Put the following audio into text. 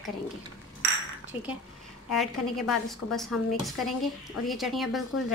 करेंगे, ठीक है। ऐड करने के बाद इसको बस हम मिक्स करेंगे और ये चटनी बिल्कुल।